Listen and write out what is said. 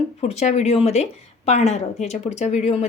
पुढच्या व्हिडिओमध्ये पाहणार आहोत. ह्याच्या पुढच्या व्हिडिओमध्ये.